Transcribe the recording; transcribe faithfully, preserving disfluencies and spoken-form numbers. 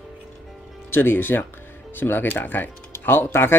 这里也是一样，先把它给打开。好，打开。